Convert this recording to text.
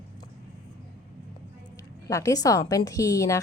หลักที่ 2 เป็น T นะ